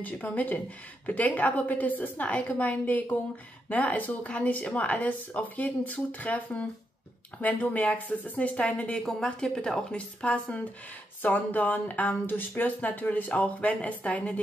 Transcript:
Übermitteln. Bedenk aber bitte, es ist eine Allgemeinlegung, ne? Also kann nicht immer alles auf jeden zutreffen. Wenn du merkst, es ist nicht deine Legung, mach dir bitte auch nichts passend, sondern du spürst natürlich auch, wenn es deine